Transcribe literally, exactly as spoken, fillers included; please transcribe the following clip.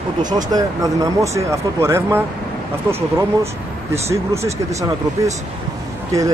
Ούτως ώστε να δυναμώσει αυτό το ρεύμα, αυτός ο δρόμος της σύγκρουσης και της ανατροπής και.